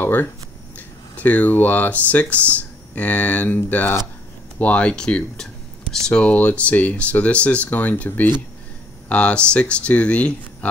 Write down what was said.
Power to 6 and y cubed. So let's see. So this is going to be 6 to the